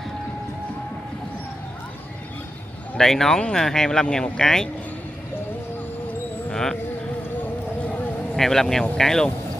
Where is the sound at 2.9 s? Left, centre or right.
Centre.